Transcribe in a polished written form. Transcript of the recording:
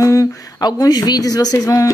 Alguns vídeos vocês vão